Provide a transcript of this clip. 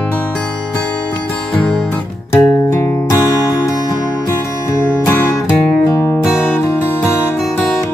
(no speech)